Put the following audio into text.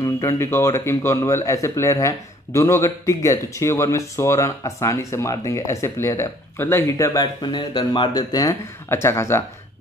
Quinton de Kock और रकीम Cornwell ऐसे player हैं, दोनों अगर टिक गए तो 6 ओवर में 100 रन आसानी से मार देंगे, ऐसे प्लेयर है। मतलब हीटर बैट्समैन है, रन मार देते हैं अच्छा खासा।